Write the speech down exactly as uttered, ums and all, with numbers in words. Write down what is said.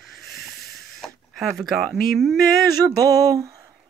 Have got me miserable.